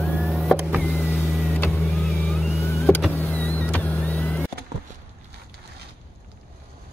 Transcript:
(no speech)